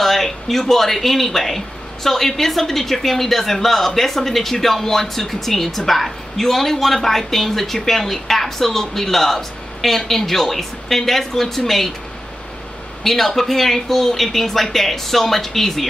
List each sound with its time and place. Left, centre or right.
0.0 s speech: centre
13.0 s speech: centre